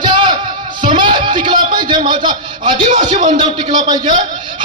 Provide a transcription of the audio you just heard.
समाज टिकला पाहिजे, माझा आदिवासी बांधव टिकला पाहिजे.